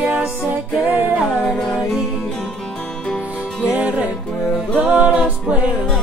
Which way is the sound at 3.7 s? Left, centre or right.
Right.